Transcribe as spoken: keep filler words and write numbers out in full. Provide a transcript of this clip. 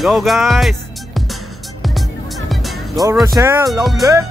Go guys! Go Rochelle! Lovely!